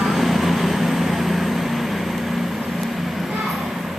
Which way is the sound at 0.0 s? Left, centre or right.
Centre.